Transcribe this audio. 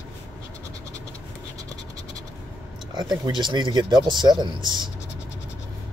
I think we just need to get double sevens.